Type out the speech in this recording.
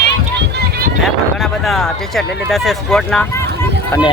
મેં પણ ઘણા બધા ટી શર્ટ લઈ લીધા છે સ્પોર્ટના અને.